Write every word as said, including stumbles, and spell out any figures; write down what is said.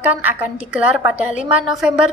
Akan digelar pada lima November.